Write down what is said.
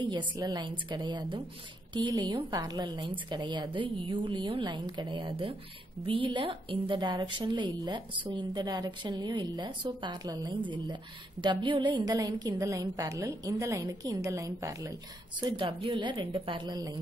எஸ்ல lines கிடையாது, டீலையும் parallel lines கிடையாது, யூலையும் line கிடையாது, வில இந்த டைரக்ஷன்ல இல்லை, ஸோ இந்த டைரக்ஷன்லயும் இல்லை, so parallel lines இல்லை. டபிள்யூல இந்த லைனுக்கு இந்த லைன் பேரலல், இந்த லைனுக்கு இந்த line parallel. So டபிள்யூல ரெண்டு பேரலல் லைன்ஸ்.